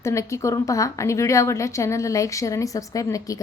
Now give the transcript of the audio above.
तर नक्की करून पहा आणि व्हिडिओ आवडल्यास चॅनलला लाईक, शेअर आणि सबस्क्राईब नक्की करा.